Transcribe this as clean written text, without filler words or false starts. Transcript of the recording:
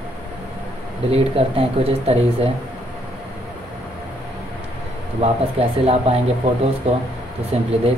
Delete करते हैं कुछ इस तरीके से। तो वापस कैसे ला पाएंगे फ़ोटोज़ को, तो सिंपली देख।